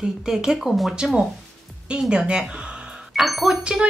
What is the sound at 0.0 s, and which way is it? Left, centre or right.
Speech, centre.